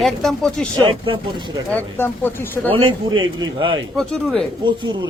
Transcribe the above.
একদম 2500। একদম 2500 টাকা। একদম 2500 টাকা। অনেক উড়ে এগুলি ভাই, প্রচুর উড়ে, প্রচুর।